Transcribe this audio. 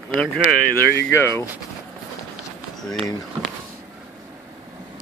Okay, there you go. I mean,